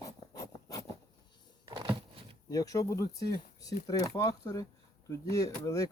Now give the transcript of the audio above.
Якщо будуть ці всі три фактори, тоді велика.